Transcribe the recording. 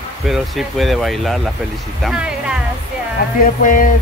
Pero sí puede bailar, la felicitamos. Ay, gracias. Así es, pues.